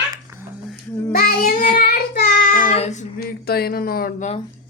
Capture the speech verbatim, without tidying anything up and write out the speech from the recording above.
Dayım nerede? Evet, büyük dayının orada.